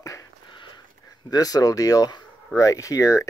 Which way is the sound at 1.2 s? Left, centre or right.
Left.